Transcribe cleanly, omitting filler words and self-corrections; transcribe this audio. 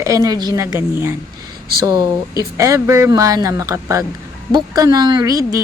Energy na ganyan. So, if ever man na makapag-book ka ng reading,